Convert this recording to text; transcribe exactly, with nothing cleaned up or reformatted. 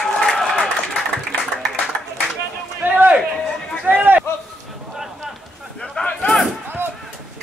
Steely! Steely!